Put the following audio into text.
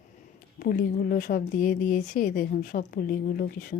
পুলিগুলো সব দিয়ে দিয়েছি। এই দেখুন সব পুলিগুলো কি সুন্দর।